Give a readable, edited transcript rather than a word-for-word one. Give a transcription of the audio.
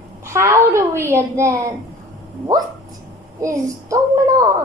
Powderier then. What is going on?